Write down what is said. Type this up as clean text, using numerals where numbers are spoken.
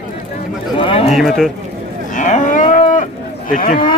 24. 2.